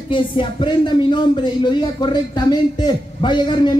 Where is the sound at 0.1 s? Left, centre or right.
Left.